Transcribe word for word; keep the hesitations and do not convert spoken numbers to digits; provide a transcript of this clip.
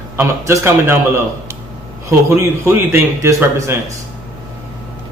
I'm just comment down below. Who, who do you who do you think this represents?